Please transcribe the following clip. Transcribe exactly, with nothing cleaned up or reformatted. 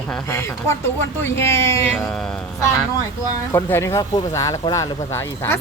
อ้วนตุ้ยอ้วนตุ้ยแฮ เออ สร้างหน่อยตัว คนแถวนี้เขาพูดภาษาอะไรโคราชหรือภาษาอีสาน